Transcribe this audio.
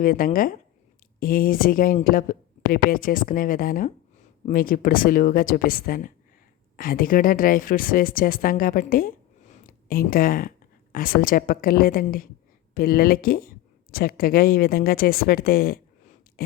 ఈ విధంగా ఈజీగా ఇంట్లో ప్రిపేర్ చేసుకునే విధానం మీకు ఇప్పుడు సులువుగా చూపిస్తాను. అది కూడా డ్రై ఫ్రూట్స్ వేసి చేస్తాం కాబట్టి ఇంకా అసలు చెప్పక్కర్లేదండి. పిల్లలకి చక్కగా ఈ విధంగా చేసి పెడితే.